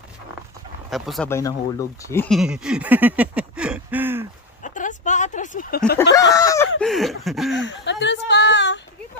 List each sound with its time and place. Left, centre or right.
0.8 s speech: centre
4.6 s speech: centre
6.3 s chicken: centre
6.8 s speech: centre
7.6 s a sound: left